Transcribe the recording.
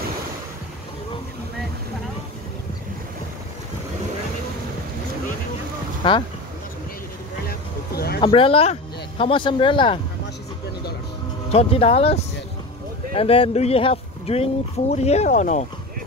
Huh? Umbrella? How much umbrella? How much is it? $20. $20? Yes. And then do you have drink food here or no?